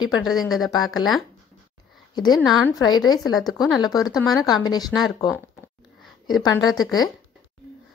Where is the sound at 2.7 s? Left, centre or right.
Centre.